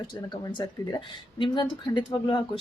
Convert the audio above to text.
ಜನ ಕಮೆಂಟ್ಸ್ ಹಾಕ್ತಿದ್ದೀರಾ. ನಿಮ್ಗಂತೂ ಖಂಡಿತವಾಗ್ಲೂ ಆ ಖುಷಿ.